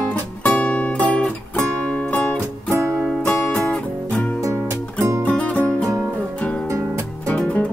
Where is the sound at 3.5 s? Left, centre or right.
Centre.